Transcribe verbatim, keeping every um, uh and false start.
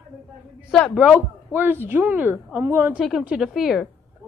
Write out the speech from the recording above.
Sup, bro? Where's Junior? I'm gonna take him to the fair.